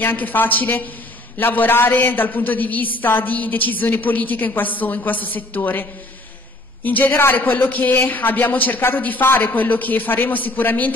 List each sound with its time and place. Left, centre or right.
0.0 s a man's voice: left